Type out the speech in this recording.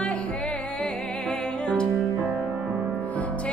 Hand.